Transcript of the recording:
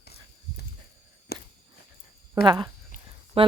വാ.